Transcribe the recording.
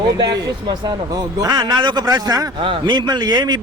శ్మశానం. నాదొక ప్రశ్న, మిమ్మల్ని ఏమి.